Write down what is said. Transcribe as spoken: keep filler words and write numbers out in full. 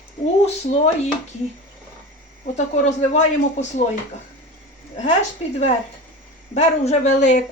У слоїки. Отако розливаємо по слоїках. Геш під верх. Беру вже велику.